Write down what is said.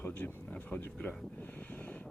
Wchodzi w grę.